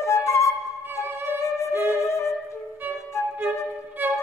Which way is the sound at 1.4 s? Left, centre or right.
Left.